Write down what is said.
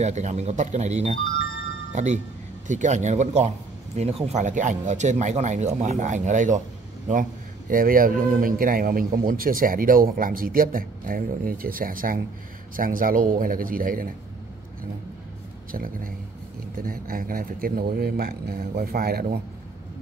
Giờ kể cả mình có tắt cái này đi nhá, tắt đi thì cái ảnh này nó vẫn còn, vì nó không phải là cái ảnh ở trên máy con này nữa mà là ảnh ở đây rồi, đúng không? Thì bây giờ ví dụ như mình cái này mà mình có muốn chia sẻ đi đâu hoặc làm gì tiếp này, đấy, ví dụ như chia sẻ sang sang Zalo hay là cái gì đấy đây này. Chắc là cái này internet, à cái này phải kết nối với mạng wifi đã đúng không?